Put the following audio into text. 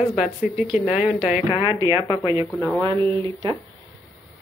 But sipiki nayo, nitaweka hadi hapa kwenye kuna 1 liter.